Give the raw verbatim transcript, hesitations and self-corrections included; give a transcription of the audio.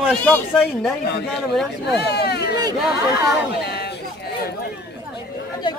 Stop saying no, you're forgetting about it. Yes, okay.